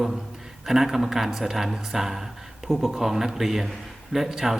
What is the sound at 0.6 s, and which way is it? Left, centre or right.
A man's voice, centre.